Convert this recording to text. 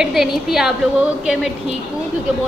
देनी थी आप लोगों को कि मैं ठीक हूँ, क्योंकि बहुत।